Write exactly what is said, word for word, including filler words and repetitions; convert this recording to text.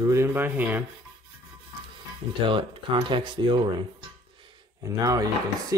Screw it in by hand until it contacts the O-ring. And now you can see.